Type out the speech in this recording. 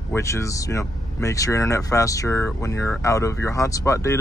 which is, you know, makes your internet faster when you're out of your hotspot data.